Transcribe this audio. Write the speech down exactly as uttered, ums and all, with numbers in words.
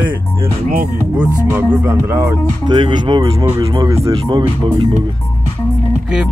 Ir žmogui būt smagu bendrauti. Tai jeigu žmogui, žmogui, žmogus, tai žmogui, žmogui, žmogus. Kaip?